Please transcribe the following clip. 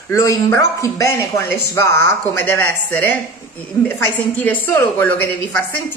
Lo imbrocchi bene con le schwa, come deve essere, fai sentire solo quello che devi far sentire.